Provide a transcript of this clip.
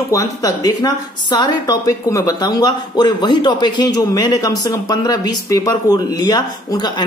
को अंत तक देखना, सारे टॉपिक को मैं बताऊंगा और ये वही टॉपिक हैं जो मैंने कम से कम 15-20 पेपर को लिया, उनका।